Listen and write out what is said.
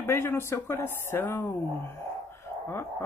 Beijo no seu coração. Ó, ó.